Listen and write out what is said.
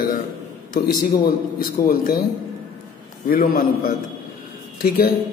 तो इसी को इसको बोलते हैं विलोमानुपात, ठीक है।